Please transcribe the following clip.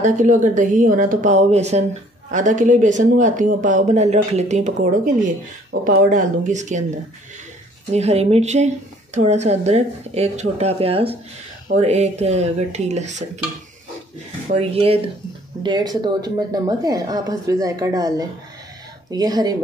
आधा किलो अगर दही हो ना तो पाव बेसन, आधा किलो ही बेसन मंगाती हूँ, पाव बना रख लेती हूँ पकौड़ों के लिए, वो पाव डाल दूँगी इसके अंदर। ये हरी मिर्च है, थोड़ा सा अदरक, एक छोटा प्याज और एक गट्ठी लहसुन की, और ये 1.5 से 2 चम्मच नमक है, आप हस्बे जायका डाल लें। ये हरी।